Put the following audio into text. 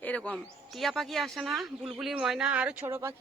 এরকম টিয়া পাখি আসে না, বুলবুলি, ময়না, আরো ছোট পাখি।